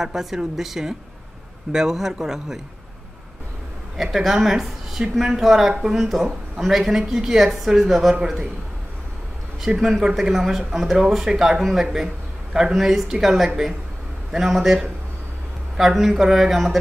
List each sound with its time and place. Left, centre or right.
0.0 s a woman's voice: centre
3.9 s a woman's voice: centre
9.8 s a woman's voice: centre